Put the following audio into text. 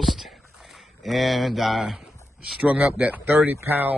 And I strung up that 30-pound.